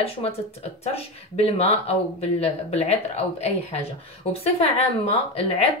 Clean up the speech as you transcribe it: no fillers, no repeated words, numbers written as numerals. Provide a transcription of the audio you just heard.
وما تتاثرش بالماء أو بالعطر أو باي حاجة. وبصفه عامة العطر.